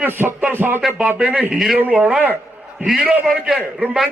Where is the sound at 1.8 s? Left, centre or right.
Right.